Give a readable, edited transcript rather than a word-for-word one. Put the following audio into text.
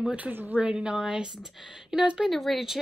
Which was really nice. And you know, it's been a really